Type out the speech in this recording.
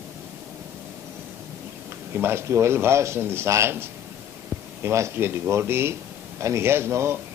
He must be well versed in the science, he must be a devotee, and he has no